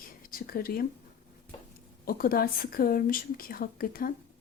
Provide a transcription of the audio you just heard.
Çıkarayım. O kadar sıkı örmüşüm ki hakikaten.